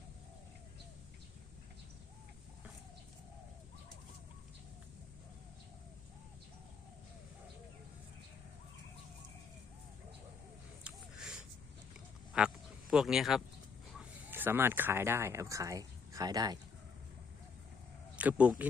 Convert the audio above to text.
ผักพวกนี้ครับ สามารถขายได้ครับขายได้ คือปลูกที่